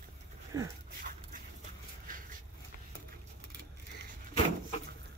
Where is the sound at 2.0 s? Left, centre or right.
Right.